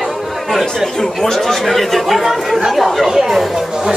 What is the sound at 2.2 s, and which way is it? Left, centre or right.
Speech, centre.